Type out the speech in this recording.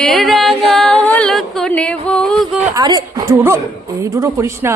রাঙা হলো কোনে বউ গো। আরে ডোডো, এই ডোডো করিস না।